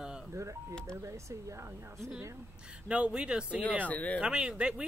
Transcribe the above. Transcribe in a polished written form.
Do they see y'all? Y'all see them? No, we just see them. I mean, we.